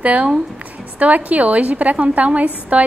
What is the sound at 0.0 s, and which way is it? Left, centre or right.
A woman's voice, right.